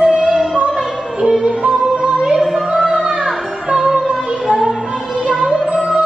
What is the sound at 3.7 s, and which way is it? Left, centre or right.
Music, right.